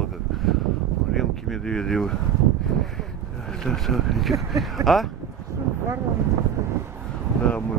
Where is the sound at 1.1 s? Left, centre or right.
Centre.